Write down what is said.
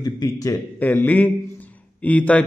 UDP και LE. Η Type.